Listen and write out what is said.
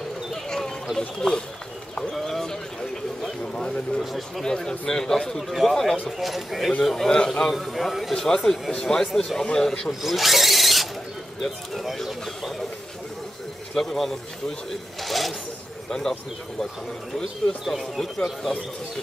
Also ich drüber. Ne, darfst du drüber fahren, darfst du. Ich weiß nicht, ob er schon durch war. Jetzt. Ich glaube, wir waren noch nicht durch eben. Dann darfst du nicht vorbeifahren. Wenn du durch bist, darfst du rückwärts, darfst du nicht.